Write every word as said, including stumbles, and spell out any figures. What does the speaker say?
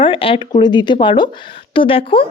Add করে দিতে পারো। তো দেখো।